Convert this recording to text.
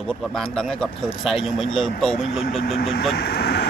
វុធគាត់បានដឹងហើយគាត់ធ្វើសរសៃខ្ញុំវិញលើម៉ូតូវិញលុញលុញលុញលុញលុញ។